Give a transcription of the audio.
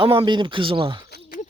Aman benim kızıma.